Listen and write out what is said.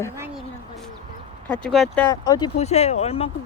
많이 있는 겁니다. 가지고 왔다. 어디 보세요. 얼만큼.